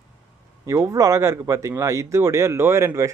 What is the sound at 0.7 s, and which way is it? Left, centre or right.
Speech, right.